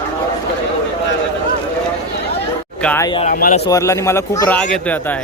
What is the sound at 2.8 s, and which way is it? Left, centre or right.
Speech, centre.